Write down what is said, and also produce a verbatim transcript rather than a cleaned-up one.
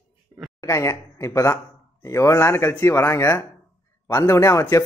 இருக்காங்க. இப்போ தான் எவ்வளோ நேரம் கழிச்சு வராங்க. வந்த உடனே அவன் செஃப்.